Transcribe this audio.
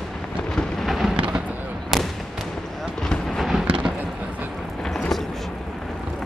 ما تسيبش.